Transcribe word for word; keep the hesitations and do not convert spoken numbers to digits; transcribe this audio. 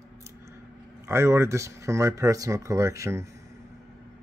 I ordered this for my personal collection.